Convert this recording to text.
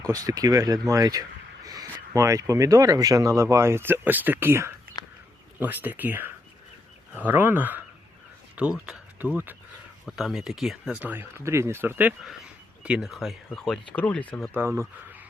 Ось такий вигляд мають помідори, вже наливаються ось такі грона. Тут, тут. Отам є такі, не знаю, тут різні сорти. Ті нехай виходять круглі, це, напевно.